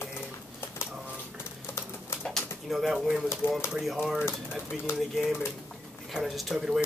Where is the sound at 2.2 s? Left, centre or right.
Centre.